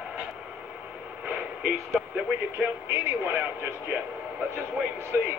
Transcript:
He's that we can count anyone out just yet. Let's just wait and see.